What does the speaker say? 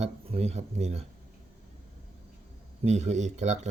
ครับ ตรงนี้ครับ นี่นะ นี่คือเอกลักษณ์